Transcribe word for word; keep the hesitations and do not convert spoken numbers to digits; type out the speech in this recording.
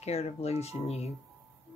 Scared of losing you.